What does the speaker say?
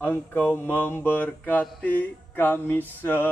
Engkau memberkati kami.